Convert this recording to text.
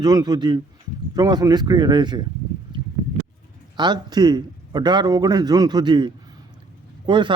જૂન સુધી ચોમાસું નિષ્ક્રિય રહે છે. આજથી 18-19 જૂન સુધી કોઈ.